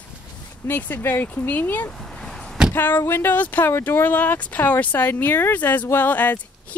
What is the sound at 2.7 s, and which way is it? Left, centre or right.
Speech, left.